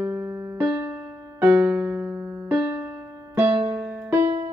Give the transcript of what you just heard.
(no speech)